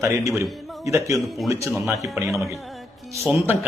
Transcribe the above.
തരേണ്ടി വരും ഇതൊക്കെ ഒന്ന് പൊളിച്ച് നന്നാക്കി പണിയണമെങ്കിൽ. സ്വന്തം.